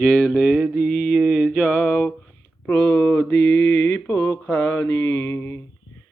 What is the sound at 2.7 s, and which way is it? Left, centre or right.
Mantra, left.